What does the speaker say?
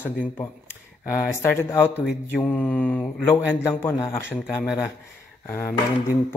Din po. I started out with yung low end lang po na action camera. Meron din po.